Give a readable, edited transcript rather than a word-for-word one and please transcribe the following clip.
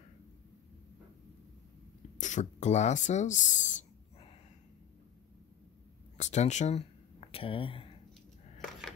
For glasses, extension, okay.